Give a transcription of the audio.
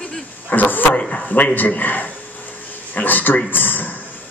There's a fight waging in the streets.